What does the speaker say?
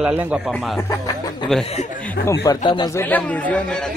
La lengua pamada. Compartamos sus bendiciones.